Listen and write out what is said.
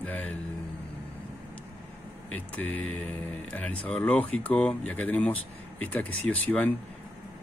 Analizador lógico, y acá tenemos estas que sí o sí van.